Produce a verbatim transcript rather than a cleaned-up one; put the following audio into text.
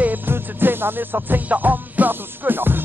Æblet til tænderne, så tænk dig om, før du skynder.